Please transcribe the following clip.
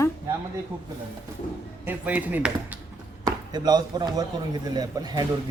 यामध्ये खूप कलर आहे. हे पैठणी बघा, हे ब्लाऊज पूर्ण वर्क करून घेतलेलं आहे आपण, हँड वर्क.